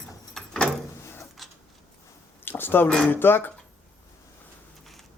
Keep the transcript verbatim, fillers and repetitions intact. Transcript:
Ставлю її так.